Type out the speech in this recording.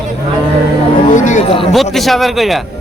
32,000 কইরা।